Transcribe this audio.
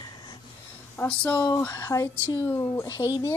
Also, hi to Hayden.